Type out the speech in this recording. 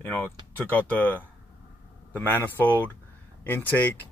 You know, took out the manifold intake.